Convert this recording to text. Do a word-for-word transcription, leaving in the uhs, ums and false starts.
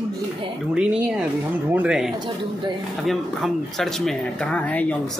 ढूंढी नहीं है अभी, हम ढूंढ रहे हैं। अच्छा ढूंढ रहे हैं। अभी हम हम सर्च में हैं, कहाँ है योंगसन।